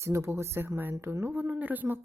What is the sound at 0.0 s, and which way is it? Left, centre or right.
Speech, right.